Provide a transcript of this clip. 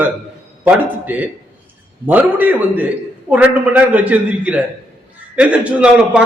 படுத்துட்டு மறுபடியும் வந்து ஒரு 2 மணி நேரம் கழிச்சு எந்திரிக்கிறார். எந்திரிச்சு வந்து அவனை.